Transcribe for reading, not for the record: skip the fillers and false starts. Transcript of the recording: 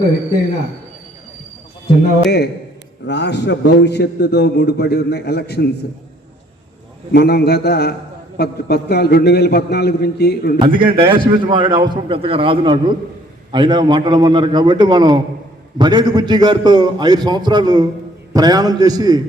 వ్యక్తి అయినా చిన్నవాడే రాష్ట్ర భవిష్యత్తుతో ముడిపడి ఉన్న ఎలక్షన్స్ మనం గత 2014 నుంచి అందుకని డయాస్ మీద మాట్లాడే అవసరం పెద్దగా రాదు నాకు. అయినా మాట్లాడమన్నారు కాబట్టి మనం బడేటి బుజ్జి గారితో 5 సంవత్సరాలు ప్రయాణం చేసి.